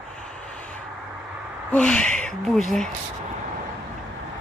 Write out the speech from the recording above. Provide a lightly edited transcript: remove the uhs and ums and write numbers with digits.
Ой, Боже.